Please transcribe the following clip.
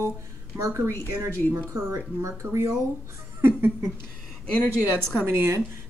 Mercury energy, Mercurial energy that's coming in.